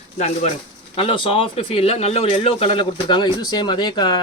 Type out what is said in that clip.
இந்த அங்கே பாருங்க, நல்ல சாஃப்ட் ஃபீலில் நல்ல ஒரு எல்லோ கலரில் கொடுத்துருக்காங்க. இது சேம் அதே.